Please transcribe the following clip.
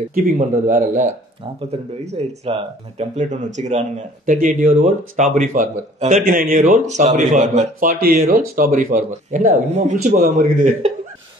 Keeping பண்றது வேற இல்ல. 42 வயசு ஆயிடுச்சுடா. டெம்ப்ளேட் ஒன்று வச்சுக்கிறானுங்க. 38 year old strawberry farmer, 39 year old strawberry farmer, 40 year old strawberry farmer. என்ன இன்னும் புளிச்சு போகாம இருக்குது.